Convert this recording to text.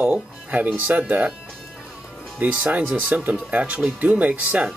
Having said that, these signs and symptoms actually do make sense.